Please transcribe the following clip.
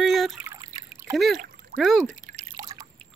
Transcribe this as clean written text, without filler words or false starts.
Yet. Come here, Rogue.